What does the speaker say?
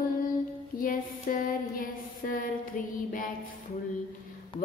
Yes sir, yes sir, three bags full.